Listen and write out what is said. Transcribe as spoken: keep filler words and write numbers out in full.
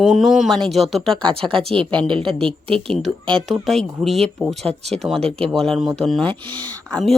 কোনো মানে যতটা কাছাকাছি এই প্যান্ডেলটা দেখতে, কিন্তু এতটাই ঘুরিয়ে পৌঁছাচ্ছে তোমাদেরকে বলার মতন নয়। আমিও।